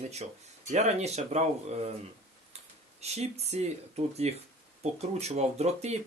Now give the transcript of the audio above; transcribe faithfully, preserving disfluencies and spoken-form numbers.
Нічого. Я раніше брав е, щипці, тут їх покручував дроти.